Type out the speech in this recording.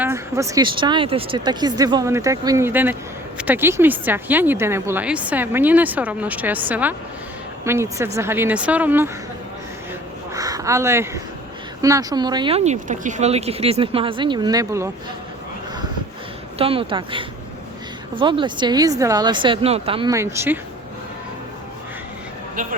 Восхищаєтесь чи такі здивовані, так як ви ніде не в таких місцях я ніде не була. І все. Мені не соромно, що я з села. Мені це взагалі не соромно. Але в нашому районі таких великих різних магазинів не було. Тому так. В області я їздила, але все одно там менші.